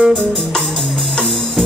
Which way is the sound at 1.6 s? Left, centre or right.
Centre.